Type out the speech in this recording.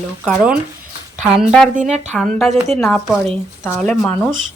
কারণ ঠান্ডার দিনে ঠান্ডা যদি না পড়ে তাহলে মানুষ।